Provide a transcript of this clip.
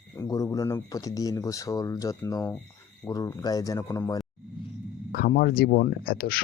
গরুগুলো প্রতিদিন গোসল, যত্ন, গরুর গায়ে যেন কোনো ময়লা। খামার জীবন এত।